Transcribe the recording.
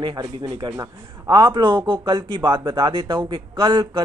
हरगिज़ नहीं करना। आप लोगों को कल की बात बता देता हूँ कि कल।